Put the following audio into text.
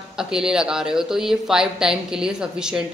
अकेले लगा रहे हो तो ये 5 टाइम के लिए सफिशिएंट।